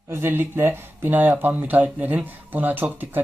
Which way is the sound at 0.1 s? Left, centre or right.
Right.